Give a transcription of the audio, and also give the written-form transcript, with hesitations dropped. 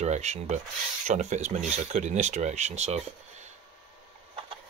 Direction, but I was trying to fit as many as I could in this direction, so I've